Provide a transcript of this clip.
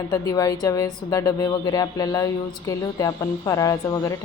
आता दिवाळीच्या वेळेससुद्धा डबे वगैरे आपल्याला यूज केले होते आपण फराळाचं वगैरे.